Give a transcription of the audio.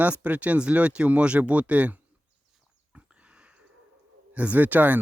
Одна з причин зльотів може бути, звичайно,